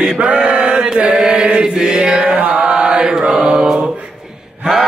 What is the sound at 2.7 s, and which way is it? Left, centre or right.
A capella, right.